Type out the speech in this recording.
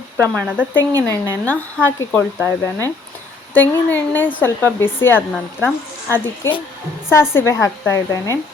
ಪ್ರಮಾಣದ ತೆಂಗಿನೆಣ್ಣೆಯನ್ನು ಹಾಕಿಕೊಳ್ತಾ ಇದ್ದೇನೆ. ತೆಂಗಿನೆಣ್ಣೆ ಸ್ವಲ್ಪ ಬಿಸಿ ಆದ ನಂತರ ಅದಕ್ಕೆ ಸಾಸಿವೆ ಹಾಕ್ತಾ ಇದ್ದೇನೆ.